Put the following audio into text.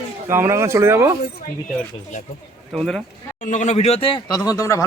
তো আমরা এখন চলে যাবো। তো বন্ধুরা, অন্য কোনো ভিডিওতে, ততক্ষণ তোমরা ভালো।